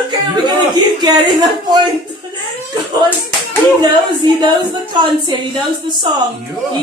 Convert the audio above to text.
Okay, we're gonna give Gary the point because he knows the concept, he knows the song.